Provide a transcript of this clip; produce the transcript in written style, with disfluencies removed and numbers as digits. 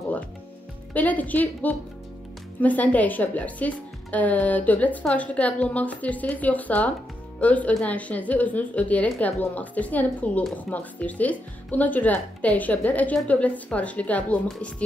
Olar. Belədir ki, bu məsələn dəyişə bilər. Siz dövlət sifarişli qəbul olmaq istəyirsiniz, yoxsa öz ödənişinizi özünüz ödəyərək qəbul olmaq istəyirsiniz, yəni pullu oxumaq istəyirsiniz. Buna görə dəyişə bilər. Əgər dövlət sifarişli qəbul olmaq istəyirsiniz,